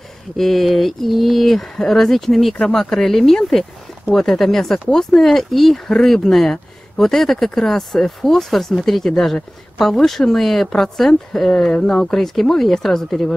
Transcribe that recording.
И различные микро-макроэлементы. Вот это мясокостное и рыбное. Вот это как раз фосфор, смотрите, даже повышенный процент на украинской мове, я сразу перевожу.